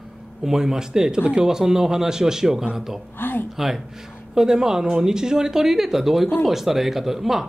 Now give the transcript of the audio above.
思いまして、ちょっと今日はそんなお話をしようかなと。はい。それで日常に取り入れたらどういうことをしたらいいかと。